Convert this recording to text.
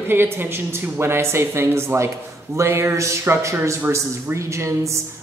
Pay attention to when I say things like layers, structures versus regions.